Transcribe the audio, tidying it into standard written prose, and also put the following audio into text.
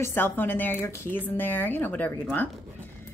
Your cell phone in there, your keys in there, you know, whatever you'd want.